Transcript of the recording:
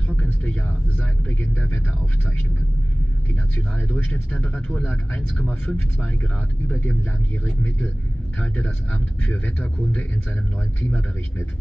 Trockenste Jahr seit Beginn der Wetteraufzeichnungen. Die nationale Durchschnittstemperatur lag 1,52 Grad über dem langjährigen Mittel, teilte das Amt für Wetterkunde in seinem neuen Klimabericht mit.